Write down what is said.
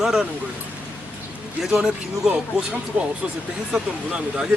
문화라는 거예요. 예전에 비누가 없고 샴푸가 없었을 때 했었던 문화입니다. 이게.